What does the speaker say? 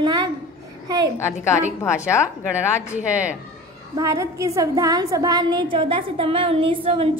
है। आधिकारिक भाषा गणराज्य है। भारत की संविधान सभा ने 14 सितंबर 1949।